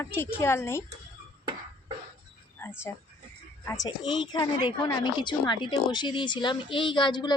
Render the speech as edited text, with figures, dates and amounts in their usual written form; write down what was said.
ঠিক খেয়াল নেই। আচ্ছা আচ্ছা, এইখানে দেখুন আমি কিছু মাটিতে বসিয়ে দিয়েছিলাম। এই গাছগুলো।